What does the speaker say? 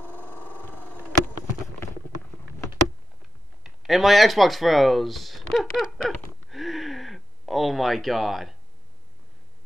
And my Xbox froze. Oh my god.